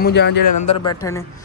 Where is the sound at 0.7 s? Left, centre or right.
Centre.